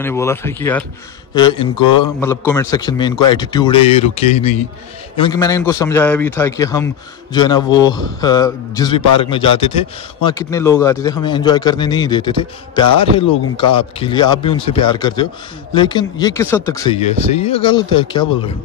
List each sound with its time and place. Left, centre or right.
0.0 s a man's voice: centre